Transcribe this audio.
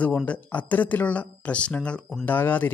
അതുകൊണ്ട് അത്തരത്തിലുള്ള പ്രശ്നങ്ങൾ ഉണ്ടാകാതിരിക്കാൻ.